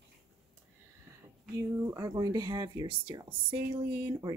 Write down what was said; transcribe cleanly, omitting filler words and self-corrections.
You are going to have your sterile saline or